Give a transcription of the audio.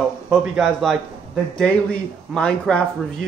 Hope you guys liked the daily Minecraft review.